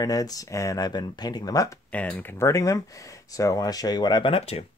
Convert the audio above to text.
Tyranids, and I've been painting them up and converting them, so I want to show you what I've been up to.